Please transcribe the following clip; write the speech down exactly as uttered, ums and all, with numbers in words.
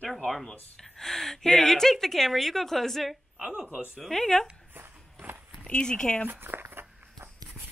They're harmless. Yeah. Here, you take the camera. You go closer. I'll go close to them. There you go. Easy cam.